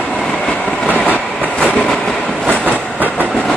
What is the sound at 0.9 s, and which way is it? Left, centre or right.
Train, left.